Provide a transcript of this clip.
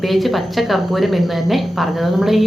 പ്രത്യേകിച്ച് പച്ചക്കർപ്പൂരം എന്ന് തന്നെ പറഞ്ഞത്. നമ്മൾ ഈ